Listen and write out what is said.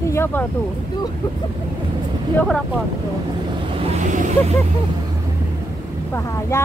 Iya apa tuh? Ya ora padha. Bahaya.